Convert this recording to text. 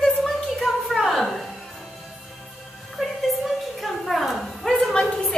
This monkey come from? Where did this monkey come from? What does a monkey say?